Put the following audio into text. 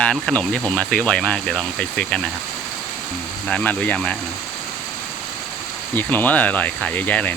ร้านขนมที่ผมมาซื้อบ่อยมาก เดี๋ยวลองไปซื้อกันนะครับ ร้านมารุยามะนะ มีขนมอร่อยๆขายเยอะแยะเลย